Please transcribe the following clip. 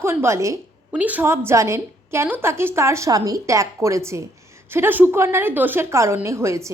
তখন বলে, উনি সব জানেন কেন তাকে তার স্বামী ত্যাগ করেছে, সেটা সুকন্যার দোষের কারণে হয়েছে।